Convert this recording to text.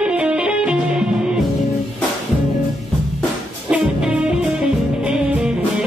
(no speech)